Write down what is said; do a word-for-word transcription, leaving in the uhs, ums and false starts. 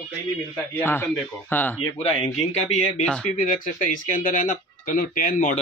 कहीं नहीं मिलता ये हाँ। आइटम देखो। हाँ। ये पूरा हैंगिंग का भी है, बेस पे भी रख सकते हैं। इसके अंदर है ना टेन मॉडल।